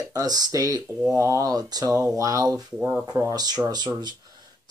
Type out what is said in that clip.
A state law to allow for crossdressers.